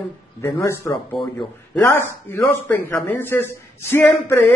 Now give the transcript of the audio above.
De nuestro apoyo. Las y los penjamenses siempre